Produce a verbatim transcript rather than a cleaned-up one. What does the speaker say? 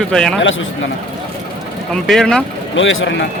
அண்ணா? எல்லாம் சுழிச்சுதாண்ணா. நம்ம பேருண்ணா? லோகேஸ்வரண்ணா.